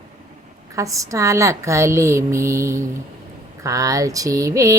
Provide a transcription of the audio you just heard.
కష్టాల కలిమి కాల్చివే.